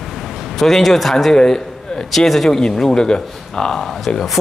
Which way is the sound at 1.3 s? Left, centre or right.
Centre.